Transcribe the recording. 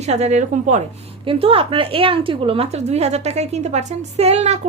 হাজার এরকম পড়ে, কিন্তু আপনারা এই আংটিগুলো মাত্র 2000 টাকায় কিনতে পারছেন। সেল না।